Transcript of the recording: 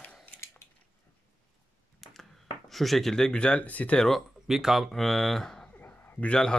Şu şekilde güzel stereo bir güzel.